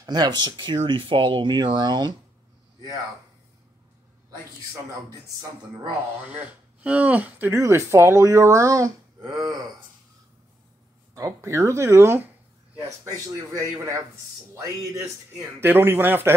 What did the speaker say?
And have security follow me around. Yeah. Like you somehow did something wrong. Yeah, they do. They follow you around. Ugh. Up here they do. Yeah, especially if they even have the slightest hint. They don't even have to